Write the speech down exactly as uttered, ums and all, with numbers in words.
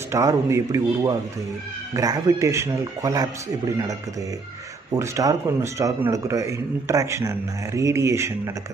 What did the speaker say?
Star வந்து எப்படி உருவாகுது, கிராவிடேஷனல் கொலாப்ஸ் எப்படி நடக்குது, ஒரு ஸ்டாருக்கும் இன்னொரு ஸ்டாருக்கும் நடக்கிற இன்ட்ராக்ஷன் என்ன, ரேடியேஷன் நடக்குது.